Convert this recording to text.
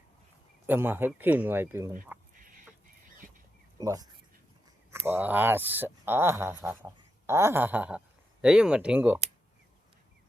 એમાં હરખી નું આપી મને. બસ બસ, આ હા હા હા, આ હા હા હા, જઈએ ઢીંગો.